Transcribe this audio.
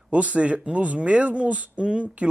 Ou seja, nos mesmos 1 kW,